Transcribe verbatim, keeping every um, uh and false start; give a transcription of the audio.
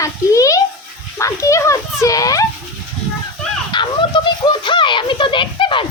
কি মা, কি হচ্ছে? আম্মু, তুমি কোথায়? আমি তো দেখতে পাচ্ছি।